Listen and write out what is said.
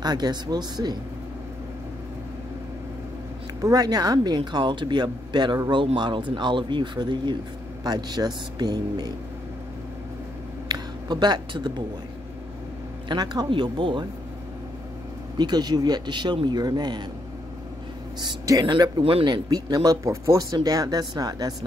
I guess we'll see. But right now, I'm being called to be a better role model than all of you for the youth by just being me. But back to the boy. And I call you a boy because you've yet to show me you're a man. Standing up to women and beating them up or forcing them down, that's not.